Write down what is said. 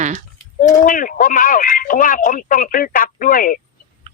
โอ้ยผมเอาเพราะว่าผมต้องซื้อกลับด้วย